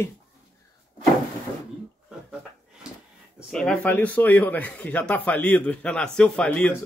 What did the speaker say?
Quem vai falir sou eu, né? Que já tá falido, já nasceu falido.